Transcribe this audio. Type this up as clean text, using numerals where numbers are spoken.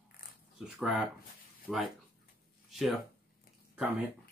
Subscribe, like, share, comment.